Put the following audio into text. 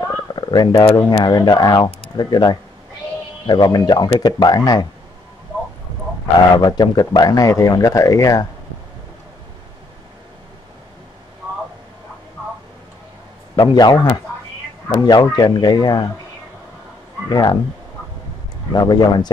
Render luôn nha, render out, click vô đây. Rồi và mình chọn cái kịch bản này. Và trong kịch bản này thì mình có thể đóng dấu ha, đóng dấu trên cái ảnh. Rồi bây giờ mình sẽ.